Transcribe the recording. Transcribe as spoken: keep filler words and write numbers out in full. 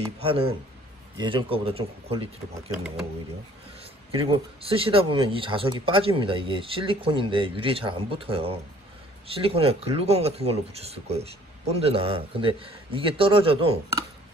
이 판은 예전 거보다 좀 고퀄리티로 바뀌었네요, 오히려. 그리고 쓰시다 보면 이 자석이 빠집니다. 이게 실리콘인데 유리에 잘 안 붙어요. 실리콘이나 글루건 같은 걸로 붙였을 거예요, 본드나. 근데 이게 떨어져도